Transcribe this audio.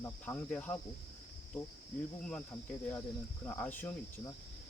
방대하고 또 일부분만 담게 돼야 되는 그런 아쉬움이 있지만.